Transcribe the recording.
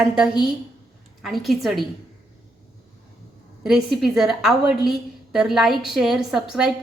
दही आणि खिचडी. रेसिपी जर आवडली तर like, share, subscribe.